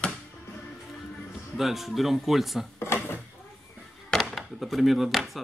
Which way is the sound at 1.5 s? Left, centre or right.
Centre.